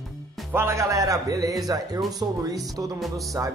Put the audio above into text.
Fala galera, beleza? Eu sou o Luiz, todo mundo sabe.